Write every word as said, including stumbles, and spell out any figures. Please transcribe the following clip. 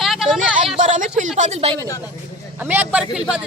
একবার আমি ফিল ফাজিল ভাঙিনি, আমি একবার ফিল ফাজিল।